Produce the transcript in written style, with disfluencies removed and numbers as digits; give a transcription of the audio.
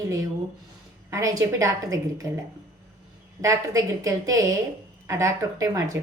లేవు అని చెప్పి డాక్టర్ దగ్గరికి వెళ్ళా. డాక్టర్ దగ్గరికి వెళ్తే ఆ డాక్టర్ ఒకటే మాట చెప్పాడు.